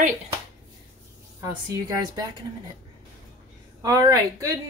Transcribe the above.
All right, I'll see you guys back in a minute. All right, good.